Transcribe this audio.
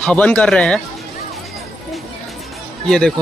हवन कर रहे हैं, ये देखो।